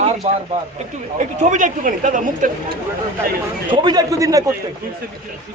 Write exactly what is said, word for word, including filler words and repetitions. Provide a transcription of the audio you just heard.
একটু একটু ছবিটা একটুখানি দাদা, মুখটা ছবিটা একটু দিন না করতে।